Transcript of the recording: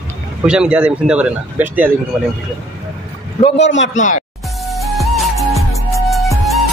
পয়সা আমি দিয়া যাইমু, চিন্তা করে না, বেশ দিয়া যাইমু তোমারে আমি পয়সা। ডঙ্গর মাত নাই।